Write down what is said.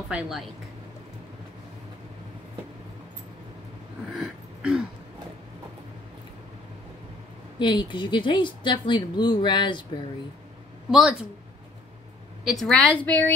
If I like. Yeah, because you can taste definitely the blue raspberry. Well, it's raspberry.